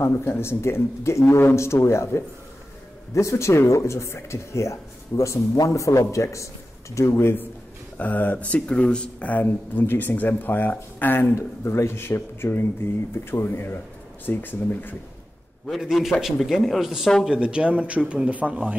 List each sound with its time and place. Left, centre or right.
0.2 s speech: left
8.0 s speech: left
11.3 s speech: left
15.8 s speech: centre